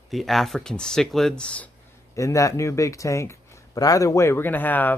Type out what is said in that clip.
the African cichlids in that new big tank. But either way, we're gonna have